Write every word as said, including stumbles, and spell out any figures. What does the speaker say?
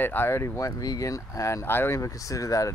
I already went vegan, and I don't even consider that a